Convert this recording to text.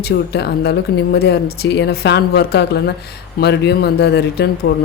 விட்டேன். அந்த அளவுக்கு நிம்மதியாக இருந்துச்சு. ஏன்னா ஃபேன் ஒர்க் ஆகலைன்னா மறுபடியும் வந்து அதை ரிட்டர்ன் போடணும்.